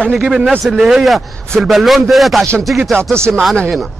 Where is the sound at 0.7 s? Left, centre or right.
Centre.